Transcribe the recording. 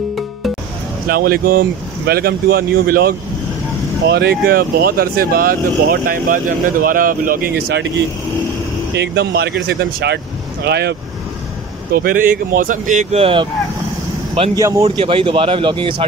अस्सलाम वालेकुम, welcome to our new vlog. और एक बहुत अरसे बाद, बहुत टाइम बाद जो हमने दोबारा व्लॉगिंग स्टार्ट की, एकदम मार्केट से एकदम शार्ट गायब। तो फिर एक मौसम एक बन गया मूड कि भाई दोबारा व्लॉगिंग स्टार्ट।